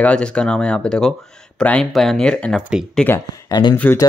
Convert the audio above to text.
जिसका नाम है यहाँ पे देखो prime pioneer NFT, ठीक है। And in future.